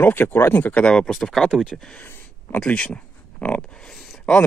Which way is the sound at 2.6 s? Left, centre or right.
Left.